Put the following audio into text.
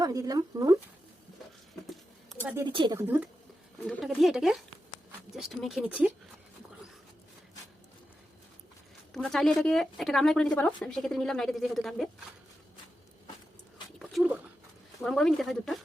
আমি দিয়ে দিলাম নুন। এবার দিয়ে দিচ্ছি দেখো দুধ। দুধটাকে দিয়ে এটাকে জাস্ট মেখে নিচ্ছি। গরম। তোমরা চাইলে এটাকে একটা গামলায় করে নিতে পারো, আমি সেক্ষেত্রে নিলাম না, এটা যেহেতু থাকবে। প্রচুর গরম, গরম গরমই নিতে হয় দুধটা।